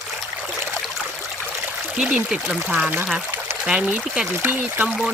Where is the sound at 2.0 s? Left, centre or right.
Centre.